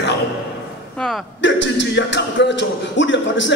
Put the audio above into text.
Wo de titi yɛka nkora kyɛw wo deɛ fa no sɛ.